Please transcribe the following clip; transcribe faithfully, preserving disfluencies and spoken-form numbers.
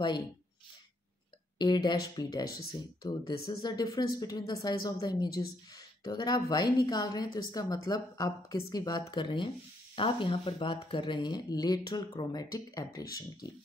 Y A dash B dash से, तो this is the difference between the size of the images. तो अगर आप वाई निकाल रहे हैं तो इसका मतलब आप किसकी बात कर रहे हैं, आप यहाँ पर बात कर रहे हैं lateral chromatic aberration की।